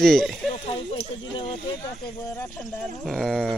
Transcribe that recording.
लोकांनी पैसे दिले होते त्याचे बरा थंडा.